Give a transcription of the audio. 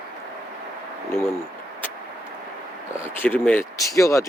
아니면 기름에 튀겨가지고.